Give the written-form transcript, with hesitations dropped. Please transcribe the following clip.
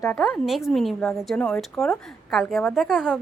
Tata, next mini ব্লগের জন্য wait করো, কালকে আবার দেখা হবে।